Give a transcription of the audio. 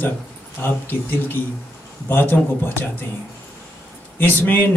तक आपके दिल की बातों को पहुंचाते हैं। इसमें।